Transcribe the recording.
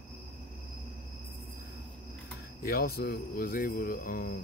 He also was able to